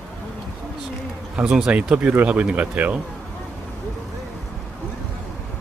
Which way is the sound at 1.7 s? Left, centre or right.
Right.